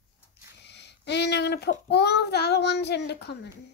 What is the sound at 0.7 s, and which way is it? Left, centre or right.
Child singing, left.